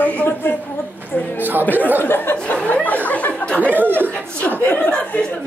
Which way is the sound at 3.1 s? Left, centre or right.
Left.